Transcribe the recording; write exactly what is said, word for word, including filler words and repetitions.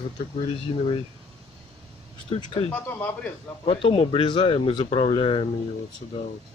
Вот такой резиновой штучкой. Потом обрез заправим. Потом обрезаем и заправляем ее вот сюда вот.